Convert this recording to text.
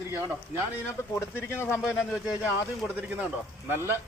കണ്ടോ, ഞാൻ ഇതിനകത്ത് കൊടുത്തിരിക്കുന്ന സംഭവം എന്നാന്ന് വെച്ച് കഴിഞ്ഞാൽ ആദ്യം കൊടുത്തിരിക്കുന്നത് കണ്ടോ, നല്ല